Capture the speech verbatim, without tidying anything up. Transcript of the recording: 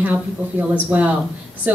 How people feel as well. So.